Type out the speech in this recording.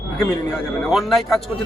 মেনে নেওয়া যাবে না। অন্যায় কাজ করছে।